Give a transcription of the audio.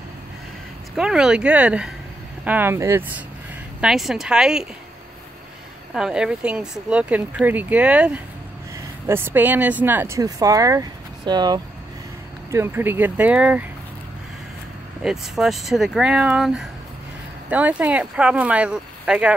It's going really good. It's nice and tight. Everything's looking pretty good. The span is not too far, so doing pretty good there. It's flush to the ground. The only problem I got